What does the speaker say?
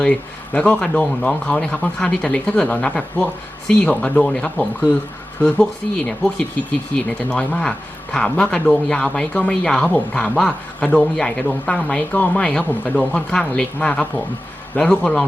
ย แล้วก็กระโดงของน้องเขาเนี่ยครับค่อนข้างที่จะเล็กถ้าเกิดเรานับแบบพวกซี่ของกระโดงเนี่ยครับผมคือพวกซี่เนี่ยพวกขีดขีดขีดขีดเนี่ยจะน้อยมาก ถามว่ากระโดงยาวไหมก็ไม่ยาวครับผมถามว่ากระโดงใหญ่กระโดงตั้งไหมก็ไม่ครับผมกระโดงค่อนข้างเล็กมากครับผม แล้วทุกคนลอง